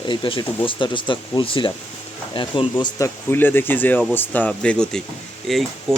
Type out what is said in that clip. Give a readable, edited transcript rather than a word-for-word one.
এই পাশে একটু বস্তা টস্তা খুলছিলাম, এখন বস্তা খুলে দেখি যে অবস্থা বেগতিক। এই।